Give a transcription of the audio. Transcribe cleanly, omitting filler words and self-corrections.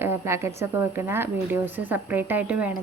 പ്ലാക്കറ്റ്സൊക്കെ വെക്കുന്ന videos separate ആയിട്ട് വേണമെന്ന്.